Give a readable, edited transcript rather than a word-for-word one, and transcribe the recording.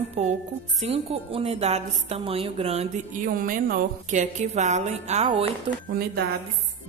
Pouco, 5 unidades tamanho grande e um menor, que equivalem a 8 unidades.